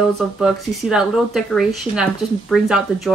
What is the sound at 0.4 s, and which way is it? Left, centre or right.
Speech, centre.